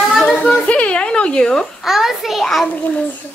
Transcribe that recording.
Hey, I know you. I want to say Adrian.